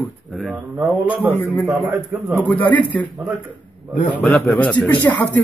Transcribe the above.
Na wala bes mutabaet dikim zanim. Min guhdarî dikir. Bela pê, bela pê. Piştî heftê.